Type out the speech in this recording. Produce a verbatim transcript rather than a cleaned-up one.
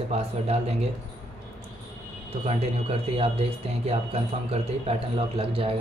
Password डाल देंगे। तो कंटिन्यू करते ही आप देखते हैं कि आप कंफर्म करते ही पैटर्न लॉक लग जाएगा।